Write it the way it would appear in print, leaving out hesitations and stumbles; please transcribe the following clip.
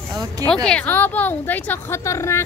Okay, अब हुँदैछ खतरनाक।